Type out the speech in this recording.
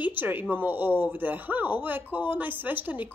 Teacher imamo ovdje. Ha, ovo je ko onaj sveštenik.